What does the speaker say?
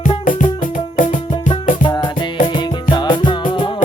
আরেক জনম।